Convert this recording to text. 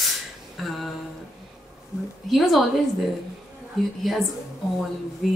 But he was always there. He has always.